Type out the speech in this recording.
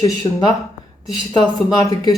Yaşında diş eti hastalığını artık göz